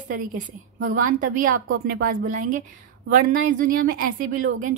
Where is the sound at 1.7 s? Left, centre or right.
Right.